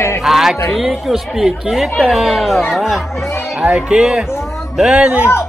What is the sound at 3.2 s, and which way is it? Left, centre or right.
Chatter, left.